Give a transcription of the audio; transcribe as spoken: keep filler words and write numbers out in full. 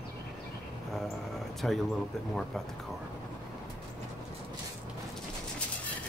uh, tell you a little bit more about the car.